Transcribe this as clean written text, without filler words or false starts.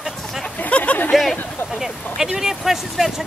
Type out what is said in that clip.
Okay. Okay. Anybody have questions about Chuck?